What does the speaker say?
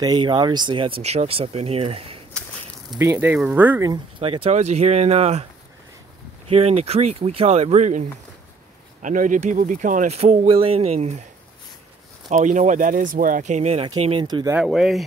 They obviously had some trucks up in here. They were rooting, like I told you, here in the creek, we call it rooting. I know that people be calling it full wheeling, and oh, you know what? That is where I came in. I came in through that way.